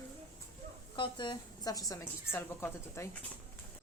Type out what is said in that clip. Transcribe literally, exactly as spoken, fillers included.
Koty. Zawsze są jakieś psy albo koty tutaj.